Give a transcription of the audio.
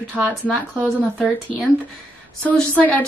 Tots, and that closed on the 13th. So it's just like I